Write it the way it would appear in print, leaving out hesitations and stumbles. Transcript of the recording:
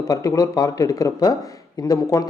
Particular part எடுக்கிறப்ப இந்த முக்கோணத்தை.